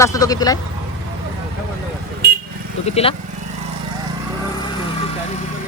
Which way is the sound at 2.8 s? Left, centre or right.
Centre.